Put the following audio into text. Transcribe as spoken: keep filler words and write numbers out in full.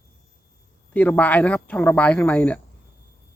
ที่ระบายนะครับ ช่องระบายข้างในเนี่ย